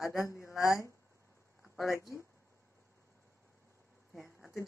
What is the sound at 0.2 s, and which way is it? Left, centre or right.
Speech, left.